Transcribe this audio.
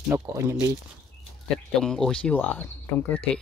Nó có những cái chất chống oxy hóa trong cơ thể.